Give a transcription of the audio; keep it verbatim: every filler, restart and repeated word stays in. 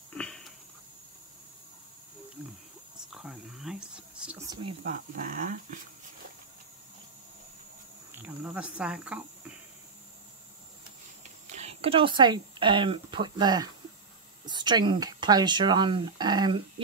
It's quite nice. Let's just leave that there. Another circle. You could also um, put the string closure on, um,